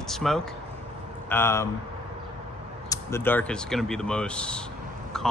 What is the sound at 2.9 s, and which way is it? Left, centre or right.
Speech, centre.